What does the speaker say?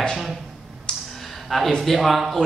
If there are